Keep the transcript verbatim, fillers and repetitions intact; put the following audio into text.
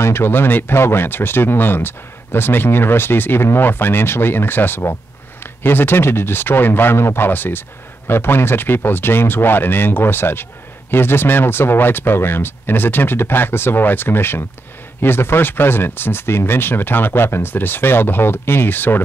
To eliminate Pell Grants for student loans, thus making universities even more financially inaccessible. He has attempted to destroy environmental policies by appointing such people as James Watt and Ann Gorsuch. He has dismantled civil rights programs and has attempted to pack the Civil Rights Commission. He is the first president since the invention of atomic weapons that has failed to hold any sort of